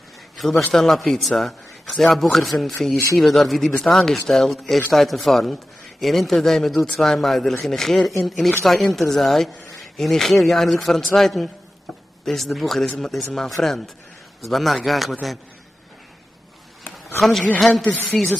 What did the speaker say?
איך וויל באשטעלן א פיצא, איך זע א בחור פון ישיבה דארט ווי דו ביסט איינגעשטעלט, ער שטייט אין פארנט, און אונטער דעם איז דא צוויי מיידלעך, און איך הער, און איך שטיי אונטער זיי, און איך הער ווי איינער זאגט פארן צווייטן, דאס איז די בחור, דאס איז מיין פרענד, וואס ביינאכט גיי איך מיט אים. איך האב נישט קיין הענט און פיס.